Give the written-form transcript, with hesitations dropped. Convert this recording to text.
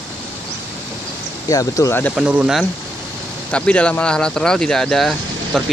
Ya betul, ada penurunan, tapi dalam arah lateral tidak ada.